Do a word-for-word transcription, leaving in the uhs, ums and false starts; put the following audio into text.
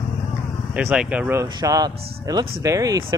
There's like a row of shops. It looks very similar.